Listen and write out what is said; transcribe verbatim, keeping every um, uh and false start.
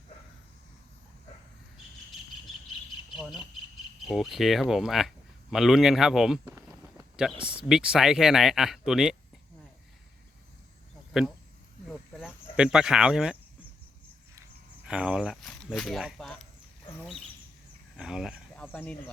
พอเนาะ โอเคครับผมอ่ะมาลุ้นกันครับผม จะ big size แค่ไหนอ่ะตัวนี้ ไม่ เป็น หลุดไปแล้ว เป็นปลาขาวใช่ไหมเอาละไม่เป็นไร เอาปลาทางนู้น เอาละ ไปเอาปลานิลก่อน